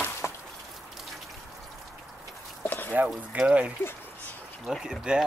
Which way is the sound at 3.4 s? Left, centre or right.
Centre.